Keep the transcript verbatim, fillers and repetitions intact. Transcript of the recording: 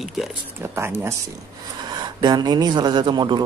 guys, katanya sih. Dan ini salah satu modul.